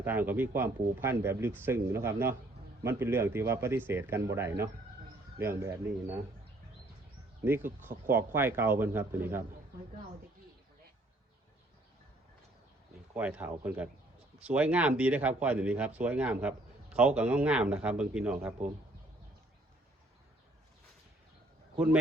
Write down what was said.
ต่างก็มีความผูกพันแบบลึกซึ้งเนาะครับเนาะมันเป็นเรื่องที่ว่าปฏิเสธกันบ่ได้เนาะ เรื่องแบบนี้นะ นี่คือคอกควายเก่าเพิ่นครับตัวนี้ครับ ควายเก่าตะกี้พุ่นแหละ นี่ควายเฒ่าเพิ่นก็ สวยงามดีนะครับควายตัวนี้ครับ สวยงามครับ เขาก็งามๆนะครับเบิ่งพี่น้องครับผม คุณแม่